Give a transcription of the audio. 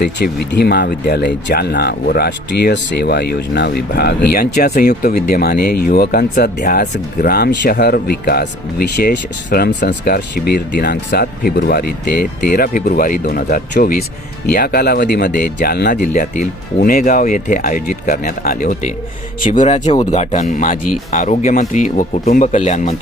चे विधी महाविद्यालय जालना व राष्ट्रीय सेवा योजना विभाग यांच्या संयुक्त विद्यमाने युवकांचा ध्यास ग्राम शहर विकास विशेष श्रमसंस्कार शिबिर दिनांक 7 फेब्रुवारी ते 13 फेब्रुवारी 2024 या कालावधीमध्ये जालना जिल्ह्यातील पुणेगाव येथे आयोजित करण्यात आले होते. शिबिराचे उद्घाटन माजी आरोग्यमंत्री व कुटुंब कल्याण मंत्री.